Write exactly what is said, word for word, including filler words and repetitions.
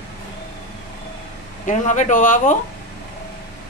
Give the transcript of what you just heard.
এরকমভাবে ডোবাবো।